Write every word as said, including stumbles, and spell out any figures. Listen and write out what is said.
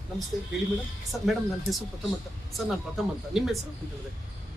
ನಮಸ್ತೆ, ಹೇಳಿ madam. Sir, madam, ನನ್ನ ಹೆಸರು ಪ್ರಥಮ್ ಅಂತ. ಸರ್, ನಾನು ಪ್ರಥಮ್ ಅಂತ, ನಿಮ್ಮ ಹೆಸರು ಅಂತ ಹೇಳಿದೆ.